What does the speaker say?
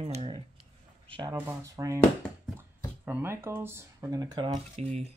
Or a Shadowbox frame from Michael's. We're gonna cut off the